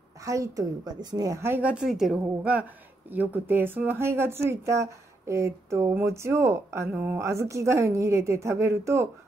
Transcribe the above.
灰というかですね、灰がついてる方がよくて、その灰がついた、お餅を、小豆がゆに入れて食べると、